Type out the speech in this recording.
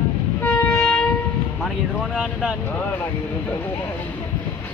మనకి ఎదురుగా. నాకు.